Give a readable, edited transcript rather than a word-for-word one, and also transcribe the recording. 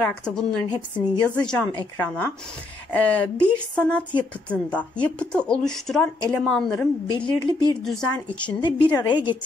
Da bunların hepsini yazacağım ekrana. Bir sanat yapıtında yapıtı oluşturan elemanların belirli bir düzen içinde bir araya